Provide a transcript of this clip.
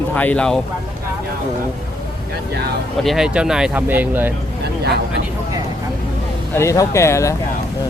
ไทยเรา โอ้โห วันนี้ให้เจ้านายทำเองเลย อันนี้เท่าแก่ครับ อันนี้เท่าแก่แล้ว